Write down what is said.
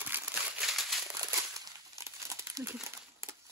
Look at.